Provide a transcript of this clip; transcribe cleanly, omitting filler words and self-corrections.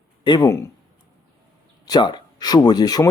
এবং 4, শুভ যে সময়।